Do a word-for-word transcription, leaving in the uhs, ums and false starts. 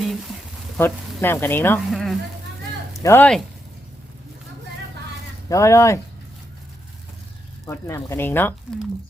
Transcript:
หดน้ำกันเองเนาะ โดย โดยโดย หดน้ำกันเองเนาะ อืม